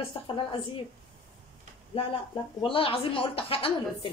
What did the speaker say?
استغفر الله العظيم. لا لا لا والله العظيم ما قلت حاجة، أنا اللي قلت.